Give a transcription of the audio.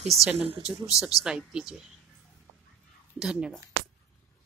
इस चैनल को ज़रूर सब्सक्राइब कीजिए। धन्यवाद।